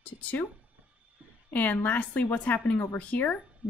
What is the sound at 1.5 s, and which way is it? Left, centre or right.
Speech, left.